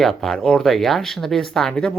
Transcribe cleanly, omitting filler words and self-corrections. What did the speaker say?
Yapar. Orada yer. Şimdi Bestami de.